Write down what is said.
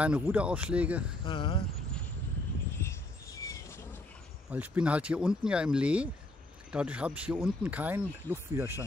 Keine Ruderausschläge. Aha. Weil ich bin halt hier unten ja im Lee. Dadurch habe ich hier unten keinen Luftwiderstand.